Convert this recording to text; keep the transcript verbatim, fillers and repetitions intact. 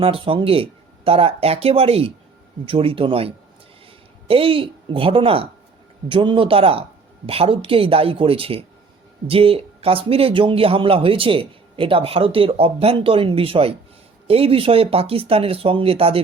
সঙ্গে তারা একেবারেই জড়িত নয়। এই ঘটনা জন্য তারা ভারতকেই দায়ী করেছে যে কাশ্মীরে জঙ্গি হামলা হয়েছে, এটা ভারতের অভ্যন্তরীণ বিষয়, এই বিষয়ে পাকিস্তানের সঙ্গে তাদের।